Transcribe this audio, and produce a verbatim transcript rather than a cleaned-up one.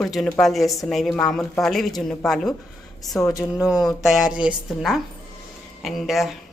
ఇప్పుడు జున్ను పాలు చేస్తున్నా. ఇవి మామూలు పాలు, ఇవి జున్ను పాలు. సో జున్ను తయారు చేస్తున్నా. అండ్.